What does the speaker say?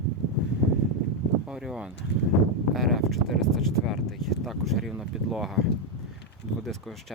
Оріон RF 404, також рівна підлога, дводискове.